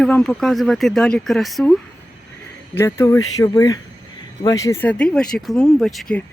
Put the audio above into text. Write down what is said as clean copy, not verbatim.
Вам показувати далі красу для того, щоб ваші сади, ваші клумбочки.